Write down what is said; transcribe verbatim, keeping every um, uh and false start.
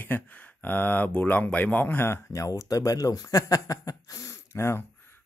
À, bù lon bảy món ha, nhậu tới bến luôn. Thấy không?